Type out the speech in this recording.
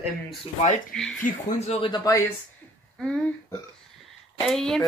Sobald viel Kohlensäure dabei ist.